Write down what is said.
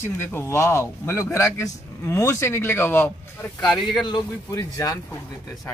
देखो वाव, मतलब घर के मुंह से निकलेगा वाव। और कारीगर लोग भी पूरी जान फूंक देते हैं।